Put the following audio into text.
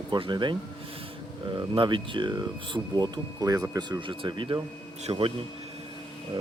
Кожний день. Навіть в суботу, коли я записую вже це відео, сьогодні.